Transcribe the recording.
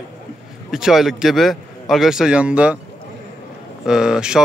2 aylık gebe. Arkadaşlar yanında.